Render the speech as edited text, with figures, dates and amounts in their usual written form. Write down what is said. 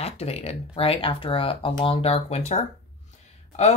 Activated, right? After a long, dark winter.